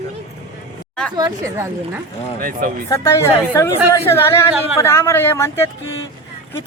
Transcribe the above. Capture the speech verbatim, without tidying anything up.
वर्ष झाले ना? सत्तावीस सव्वीस वर्ष झाले आणि पण आम्हाला हे म्हणतात की. की.